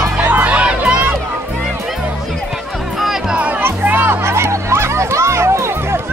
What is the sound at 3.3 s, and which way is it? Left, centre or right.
Music, right.